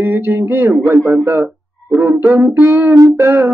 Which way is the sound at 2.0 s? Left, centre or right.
Right.